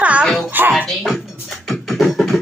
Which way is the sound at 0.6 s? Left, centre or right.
Right.